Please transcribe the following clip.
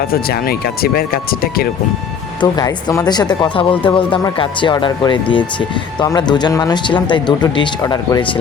তো জানোই কাচ্চি ভাইয়ের কাচ্চিটা কীরকম। তো গাইস, তোমাদের সাথে কথা বলতে বলতে আমরা কাচ্চি অর্ডার করে দিয়েছি। তো আমরা দুজন মানুষ ছিলাম, তাই দুটো ডিশ অর্ডার করেছিলাম।